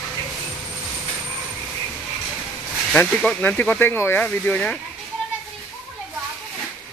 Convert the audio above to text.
Nanti kau tengok ya videonya. Nanti kalau udah 1000 boleh buat apa?